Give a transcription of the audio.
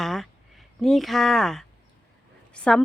นี่ค่ะ